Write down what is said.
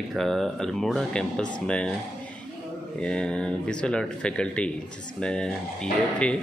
का अल्मोड़ा कैंपस में visual art faculty, जिसमें BFA।